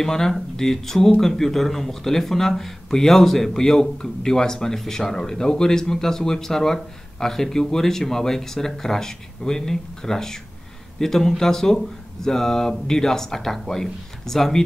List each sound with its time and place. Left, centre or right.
0.0 s speech: centre